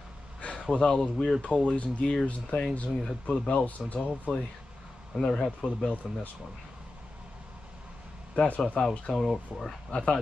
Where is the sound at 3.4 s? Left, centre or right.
Left.